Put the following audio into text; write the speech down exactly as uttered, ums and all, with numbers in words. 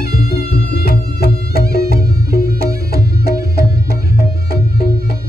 (no speech)